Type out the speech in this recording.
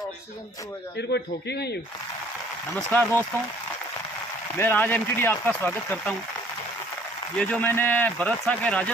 फिर कोई ठोकी गई। नमस्कार दोस्तों, मैं राज MTD आपका स्वागत करता हूं। ये जो मैंने भरत शाह के राजा।